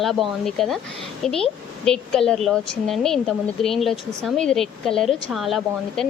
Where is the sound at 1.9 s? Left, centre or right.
Centre.